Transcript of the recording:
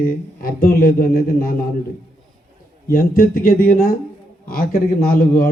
అర్థం లేదు అనేది నా నానుడి. ఎంత ఎత్తుకు ఎదిగినా ఆఖరికి 4.